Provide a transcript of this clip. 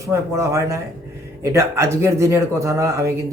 সময় পড়া হয় না। এটা আজকের দিনের কথা না, আমি কিন্তু।